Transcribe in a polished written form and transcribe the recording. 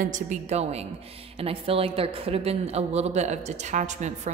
To be going. And I feel like there could have been a little bit of detachment from